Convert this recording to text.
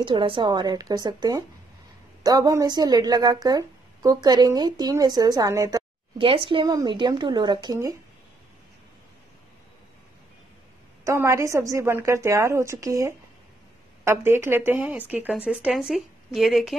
थोड़ा सा और ऐड कर सकते हैं। तो अब हम इसे लिड लगाकर कुक करेंगे 3 विसल्स आने तक। गैस फ्लेम हम medium to low रखेंगे। तो हमारी सब्जी बनकर तैयार हो चुकी है। अब देख लेते हैं इसकी कंसिस्टेंसी। ये देखें।